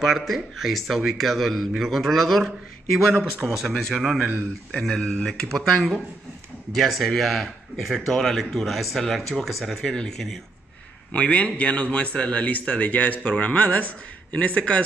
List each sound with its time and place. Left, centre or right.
0.0 s a man's voice: centre
4.8 s a man's voice: centre
11.1 s a man's voice: left